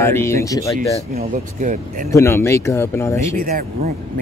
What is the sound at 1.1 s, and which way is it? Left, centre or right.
Speech, right.